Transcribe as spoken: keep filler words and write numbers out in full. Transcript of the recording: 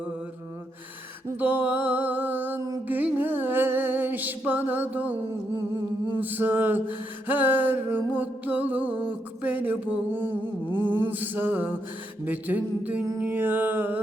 Doğan güneş bana dolsa, her mutluluk beni bulsa, bütün dünya.